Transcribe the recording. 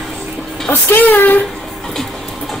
I'm scared.